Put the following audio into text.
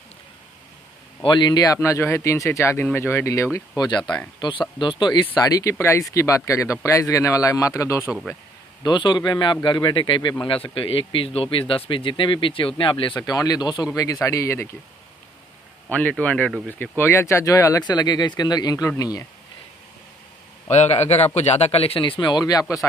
All India अपना जो है 3 से 4 दिन में जो है डिलीवरी हो जाता है। तो दोस्तों इस साड़ी की प्राइस की बात करें तो प्राइस रहने वाला है मात्र 200 रुपये। 200 रुपये में आप घर बैठे कहीं पे मंगा सकते हो। एक piece, 2 piece, 10 piece, जितने भी पीस चाहिए उतने आप ले सकते हो। ओनली 200 रुपये की साड़ी है, ये देखिए, ओनली 200 रुपीज़ की। कोरियर चार्ज जो है अलग से लगेगा, इसके अंदर इंक्लूड नहीं है। और अगर आपको ज़्यादा कलेक्शन इसमें और भी आपको